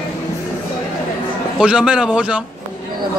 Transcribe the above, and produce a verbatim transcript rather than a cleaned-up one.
Hocam merhaba hocam.